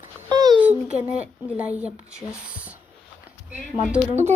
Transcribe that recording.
Şimdi gene Nilay yapacağız. Ama durun.